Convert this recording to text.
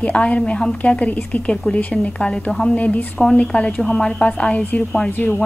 आखिर में हम क्या करें, इसकी कैलकुलेशन निकालें। तो हमने लीस्ट काउंट निकाला जो हमारे पास आए 0.01।